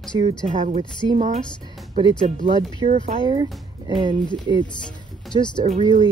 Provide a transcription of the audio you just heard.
To have with sea moss, but it's a blood purifier, and it's just a really